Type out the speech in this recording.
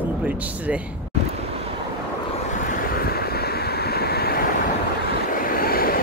Bridge today.